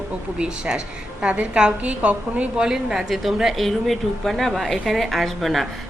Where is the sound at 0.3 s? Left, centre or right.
Centre.